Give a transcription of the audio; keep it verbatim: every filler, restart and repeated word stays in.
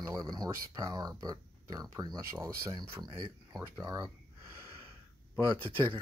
eleven horsepower, but they're pretty much all the same from eight horsepower up. But to take the